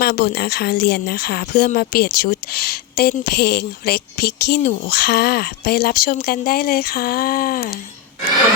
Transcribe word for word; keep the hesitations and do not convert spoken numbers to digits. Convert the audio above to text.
มาบนอาคารเรียนนะคะ เพื่อมาเปลี่ยนชุดเต้นเพลงเล็กพริกขี้หนูค่ะ ไปรับชมกันได้เลยค่ะ